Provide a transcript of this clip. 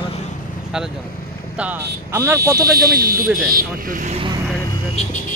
সারা জল। তা আপনার কতটা জমি ডুবেছে? আমার 14 বিঘা মতো জায়গা ডুবে আছে।